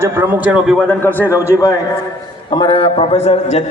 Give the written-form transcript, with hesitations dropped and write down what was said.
પ્રમુખ છે એનું અભિવાદન કરશે રવજીભાઈ, અમારા પ્રોફેસર.